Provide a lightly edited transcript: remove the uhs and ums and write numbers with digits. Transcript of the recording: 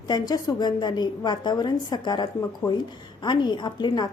त्यांच्या सुगंधाने वातावरण सकारात्मक होईल आणि आपले.